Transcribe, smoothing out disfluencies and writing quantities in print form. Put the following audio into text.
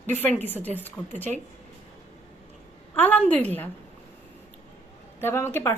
Different কিছু test করতে চাই। আলহামদুলিল্লাহ। তারপর আমাকে।